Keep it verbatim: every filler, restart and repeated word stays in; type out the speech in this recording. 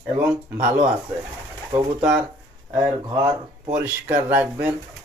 এবং ভালো আছে। কবুতর এর ঘর পরিষ্কার রাখবেন।